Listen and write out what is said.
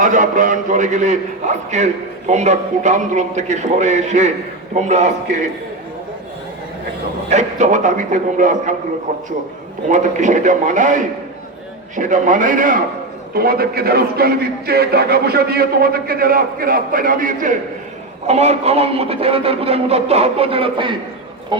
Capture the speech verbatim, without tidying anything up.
তাজা প্রাণ চলে গেলে আজকে তোমরা কোটা আন্দোলন থেকে সরে এসে তোমরা আজকে এক দফা দাবিতে তোমরা আজকে আন্দোলন করছো। তোমাদেরকে সেটা মানাই? সেটা মানাই না। তোমাদেরকে যারা উস্কানি দিচ্ছে, টাকা পয়সা দিয়ে তোমাদেরকে যারা আজকে রাস্তায় নামিয়েছে, আমার কমলমতি ছেলেদের প্রতি আমি উদাত্ত আহ্বান জানাচ্ছি।